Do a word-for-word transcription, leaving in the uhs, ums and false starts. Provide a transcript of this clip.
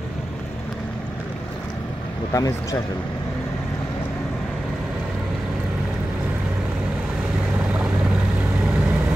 Bo tam jest przechyl.